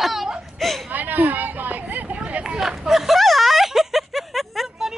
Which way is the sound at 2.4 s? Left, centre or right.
Centre.